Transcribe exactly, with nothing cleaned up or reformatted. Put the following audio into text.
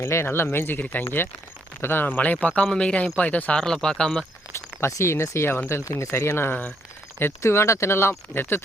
நல்லா மேய்ஞ்சிக்கிருக்காங்க. இப்போ தான் மழையை பார்க்காம மேய்கிறாங்கப்பா. ஏதோ சாரலை பார்க்காம பசி என்ன செய்ய வந்ததுங்க. சரியான நெத்து வேண்டாம் தின்னலாம் நெத்து.